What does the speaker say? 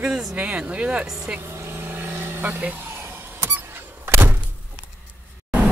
Look at this van. Look at that sick. Okay.